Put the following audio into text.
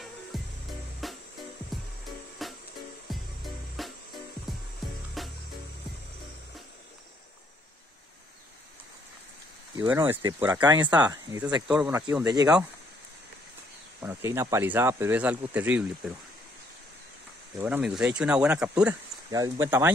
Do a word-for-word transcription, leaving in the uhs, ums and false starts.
Y bueno, este, por acá en esta, en este sector, bueno, aquí donde he llegado. Bueno, aquí hay una palizada, pero es algo terrible, pero, pero bueno, amigos, he hecho una buena captura, ya de un buen tamaño.